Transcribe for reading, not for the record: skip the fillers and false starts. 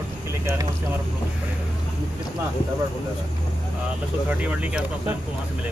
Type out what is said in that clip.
के लेके आ रहे हैं, उससे हमारा फ्लो पड़ेगा। कितना डाइवर्ट हो जा रहा है? लगभग 30 MLD के आसपास में हमको वहाँ से मिलेगा।